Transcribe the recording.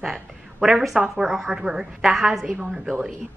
That whatever software or hardware that has a vulnerability.